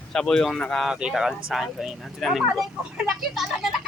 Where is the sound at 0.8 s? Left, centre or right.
Centre.